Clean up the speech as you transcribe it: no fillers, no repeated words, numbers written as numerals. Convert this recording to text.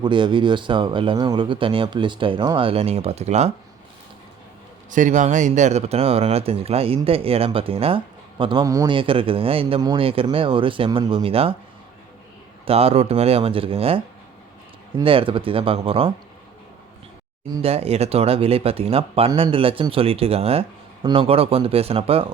கூடிய வீடியோஸ் எல்லாமே உங்களுக்கு தனியாக லிஸ்ட் ஆயிரும். அதில் நீங்கள் பார்த்துக்கலாம். சரி வாங்க, இந்த இடத்த பற்றின விவரங்களை தெரிஞ்சுக்கலாம். இந்த இடம் பார்த்திங்கன்னா மொத்தமாக 3 ஏக்கர் இருக்குதுங்க. இந்த 3 ஏக்கருமே ஒரு செம்மண் பூமி தான். தார் ரோட்டு மேலே அமைஞ்சிருக்குங்க. இந்த இடத்த பற்றி தான் பார்க்க போகிறோம். இந்த இடத்தோட விலை பார்த்திங்கன்னா 12 லட்சம் சொல்லிகிட்டு இருக்காங்க. இன்னும் கூட உட்காந்து பேசினப்ப.